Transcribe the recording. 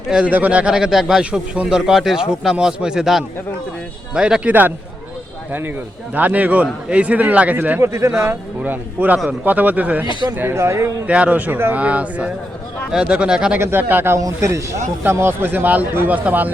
এই যে দেখুন, এখানে কিন্তু এক ভাই খুব সুন্দর কোয়ালিটির শুকনা মশ মহিষের ধান। ভাই, এটা কি ধান? ধানি গোল। এই সিজনে লাগাইছিলেন? পুরাতন। কত বলতেছে? 1300। আচ্ছা, এই দেখুন, এখানে কিন্তু এক কাকা 29 শুকনা মশ মহিষের মাল 2 বস্তা মাল।